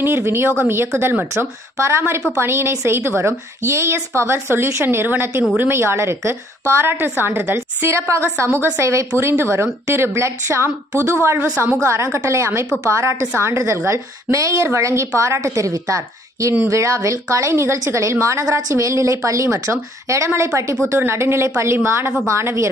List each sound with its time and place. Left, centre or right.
0.0 s a woman's voice: right
9.1 s a woman's voice: right